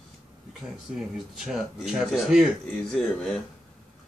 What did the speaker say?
You can't see him. He's the champ. The champ is here. He's here, man.